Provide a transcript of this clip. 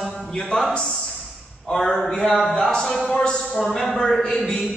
Newtons. Or we have the axial force for member AB.